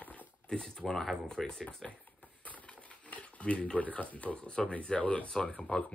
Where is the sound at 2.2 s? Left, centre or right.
Left.